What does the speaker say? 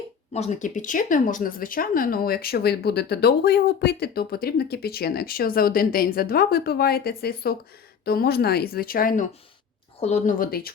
Можна кипяченою, можна звичайною, але якщо ви будете довго його пити, то потрібно кипячене. Якщо за один день, за два випиваєте цей сок, то можна і звичайну холодну водичку.